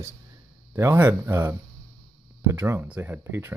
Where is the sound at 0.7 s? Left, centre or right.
Right.